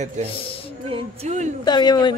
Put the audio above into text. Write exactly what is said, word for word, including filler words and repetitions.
Bien chulo. Está bien bonito.